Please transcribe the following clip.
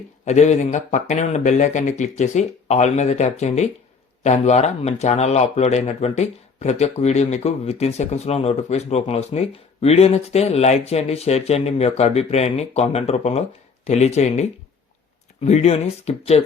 అదేవిధంగా పక్కనే ఉన్న బెల్ ఐకాన్ని క్లిక్ చేసి ఆల్ మీద ట్యాప్ చేయండి. దాని ద్వారా మన ఛానల్లో అప్లోడ్ అయినటువంటి ప్రతి ఒక్క వీడియో మీకు విత్ ఇన్ సెకండ్స్లో నోటిఫికేషన్ రూపంలో వస్తుంది. వీడియో నచ్చితే లైక్ చేయండి, షేర్ చేయండి, మీ యొక్క అభిప్రాయాన్ని కామెంట్ రూపంలో తెలియచేయండి. వీడియోని స్కిప్ చేయకుండా.